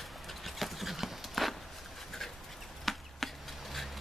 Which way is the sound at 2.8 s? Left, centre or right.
Centre.